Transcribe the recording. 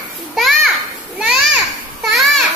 The, న, త.